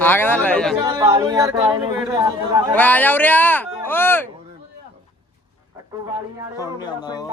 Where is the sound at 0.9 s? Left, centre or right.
Centre.